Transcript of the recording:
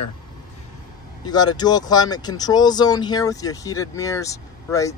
You got a dual climate control zone here with your heated mirrors right